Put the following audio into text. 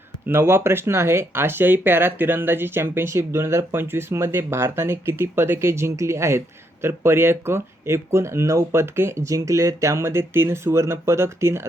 नववा प्रश्न आहे, आशियाई पॅरा तिरंदाजी चॅम्पियनशिप 2025मध्ये भारताने किती पदके जिंकली आहेत? तर पर्याय क, एकूण 9 पदके जिंकले, त्यामध्ये 3 सुवर्णपदक, 3